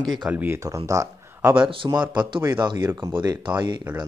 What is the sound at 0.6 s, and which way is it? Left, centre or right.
Speech, right.